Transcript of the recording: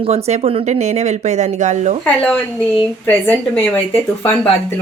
ఇంకొంతసేపు ఉంటే నేనే వెళ్ళిపోయేదాన్ని గాల్లో. హలో అండి, ప్రెసెంట్ మేమైతే తుఫాన్ బాధితులు.